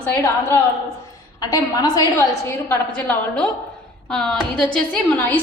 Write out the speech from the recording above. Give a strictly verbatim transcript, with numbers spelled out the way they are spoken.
Side Andhra వాళ్ళు, అంటే మన సైడ్ వాళ్ళు చేయరు, కడప జిల్లా వాళ్ళు. ఇది వచ్చేసి మన.